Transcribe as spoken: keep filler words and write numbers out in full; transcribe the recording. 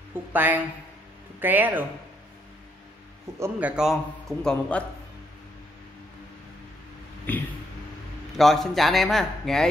Thuốc tan, thuốc ké rồi, thuốc úm gà con cũng còn một ít. Rồi xin chào anh em ha. Nghệ.